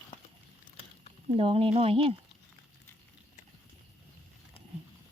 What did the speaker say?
ดอกนี่น้อยแฮง